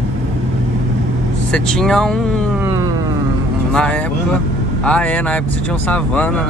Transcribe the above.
Você tinha um... Na época... Ah, é, na época você tinha um Savana,